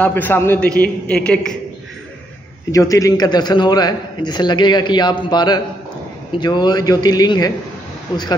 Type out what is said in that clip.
आपके सामने देखिए एक एक ज्योतिर्लिंग का दर्शन हो रहा है, जैसे लगेगा कि आप 12 जो ज्योतिर्लिंग है उसका।